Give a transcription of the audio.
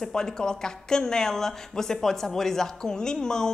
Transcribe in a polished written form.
Você pode colocar canela, você pode saborizar com limão.